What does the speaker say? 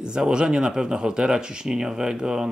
Założenie na pewno holtera ciśnieniowego.